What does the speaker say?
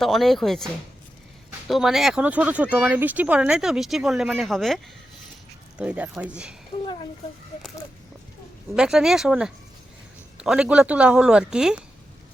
তো অনেক হয়েছে। তো মানে এখনো ছোট ছোট, মানে বৃষ্টি পড়ে নাই তো, বৃষ্টি পড়লে মানে হবে। তো এই দেখো, এই যে ব্যাগটা নিয়ে আসবো না, অনেকগুলো তোলা হলো আর কি।